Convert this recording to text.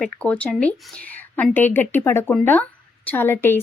పెట్టుకోవచ్చండి. అంటే గట్టి పడకుండా చాలా టేస్ట్.